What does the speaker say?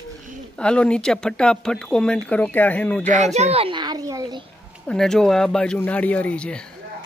હાલો નીચે ફટાફટ કોમેન્ટ કરો કે આ હેનું ઝાડ છે. અને જો આ બાજુ નાળિયેરી છે.